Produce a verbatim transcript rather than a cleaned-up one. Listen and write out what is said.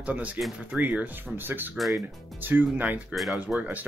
On this game for three years, from sixth grade to ninth grade. I was work. I